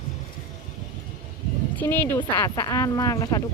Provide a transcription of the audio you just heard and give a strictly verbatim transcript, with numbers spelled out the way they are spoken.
ที่นี่ดูสะอาดสะอ้านมากนะคะทุก